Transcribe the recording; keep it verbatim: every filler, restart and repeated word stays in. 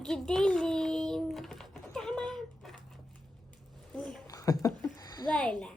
Gidelim. Tamam. Böyle.